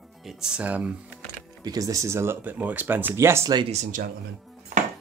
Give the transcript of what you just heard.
It's because this is a little bit more expensive. Yes, ladies and gentlemen.